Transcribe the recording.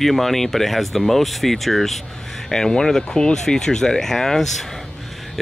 You money, but it has the most features. And one of the coolest features that it has